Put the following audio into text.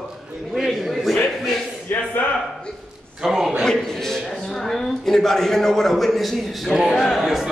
Witness. Yes, sir. Come on now. Witness. Anybody here know what a witness is? Come on. Yes, sir.